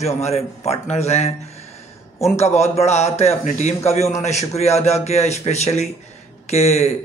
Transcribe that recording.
जो हमारे पार्टनर्स हैं, उनका बहुत बड़ा हाथ है। अपनी टीम का भी उन्होंने शुक्रिया अदा किया स्पेशली कि।